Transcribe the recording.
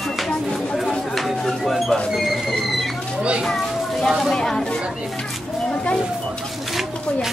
Sila dito kuwan ba? Kaya ka may-ari. Magkano po, kuya?